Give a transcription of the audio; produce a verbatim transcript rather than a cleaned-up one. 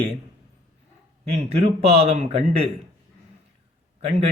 நின் திருப்பாதம் கண்டு கண்கள்.